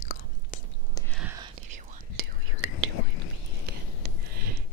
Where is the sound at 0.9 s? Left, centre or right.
Centre.